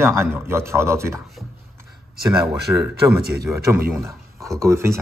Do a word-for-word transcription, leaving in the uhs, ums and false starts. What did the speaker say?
按钮要调到最大。现在我是这么解决、这么用的，和各位分享。